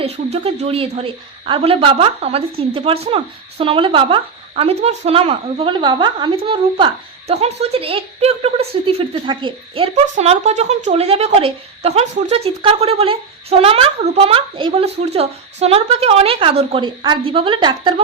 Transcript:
সূর্যকে জড়িয়ে ধরে আর বলে, বাবা আমাদের চিনতে পারছো না? সোনা বলে, বাবা আমি তোমার সোনা মা। রূপা বলে, বাবা আমি তোমার রূপা। তখন সূর্যের একটু একটু করে স্মৃতি ফিরতে থাকে। এরপর সোনা রূপা যখন চলে যাবে করে, তখন সূর্য চিৎকার করে বলে, সোনা মা, রূপা মা। এই বলে সূর্য সোনা রূপাকে অনেক আদর করে। আর দীপা বলে, ডাক্তারবাবু।